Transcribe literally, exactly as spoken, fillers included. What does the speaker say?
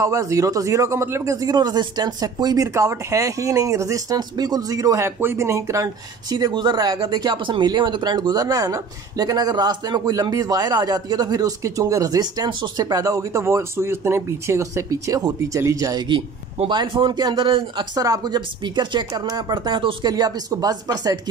हुआ है जीरो, तो जीरो का मतलब कि जीरो रेजिस्टेंस है, कोई भी रुकावट है ही नहीं, रेजिस्टेंस बिल्कुल जीरो है, कोई भी नहीं, करंट सीधे गुजर रहा है। अगर देखिए आपस में मिले हुए तो करंट गुजर रहा है ना, लेकिन अगर रास्ते में कोई लंबी वायर आ जाती है तो फिर उसके चूंकि रेजिस्टेंस उससे पैदा होगी तो वो सुई उतने पीछे उससे पीछे होती चली जाएगी। मोबाइल फ़ोन के अंदर अक्सर आपको जब स्पीकर चेक करना पड़ता है तो उसके लिए आप इसको बज़ पर सेट।